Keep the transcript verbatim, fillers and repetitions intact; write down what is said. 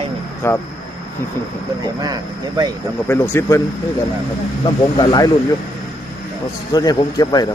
ครับ เพิ่นให้มากเก็บไว้ ผมก็เป็นลูกศิษย์เพิ่นคือกันครับน้ำผมก็หลายรุ่นอยู่ ส่วนใหญ่ผมเก็บไว้นะ